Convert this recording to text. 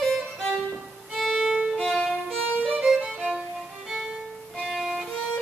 (no speech)